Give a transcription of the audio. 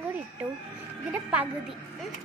കൂടി ഇട്ടു. ഇതിന്റെ പകുതി.